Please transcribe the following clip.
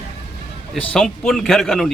એ સંપૂર્ણ ગેરકાનૂની.